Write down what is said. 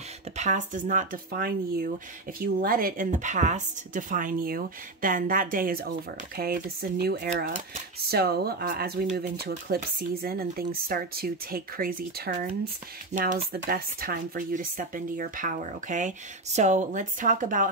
The past does not define you. If you let it in the past define you, then that day is over, okay? This is a new era. So as we move into eclipse season and things start to take crazy turns, now is the best time for you to step into your power, okay? So let's talk about